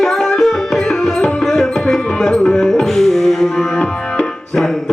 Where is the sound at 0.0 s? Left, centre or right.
Centre.